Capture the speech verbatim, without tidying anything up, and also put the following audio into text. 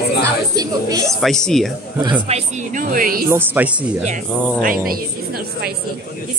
Our steamboat fish. Spicy ah? Not spicy, no worries. Not spicy ah? Yes, Oh. I bet you it's not spicy. This